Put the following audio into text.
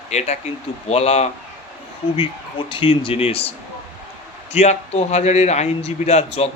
এটা কিন্তু বলা খুবই কঠিন জিনিস। 73,000-এর আইনজীবীরা যত।